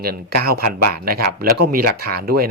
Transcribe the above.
เงิน 9,000 บาทนะครับแล้วก็มีหลักฐานด้วย